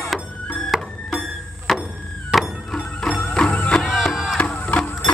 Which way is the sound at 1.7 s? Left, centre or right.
Centre.